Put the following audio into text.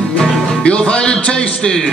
You'll find it tasty.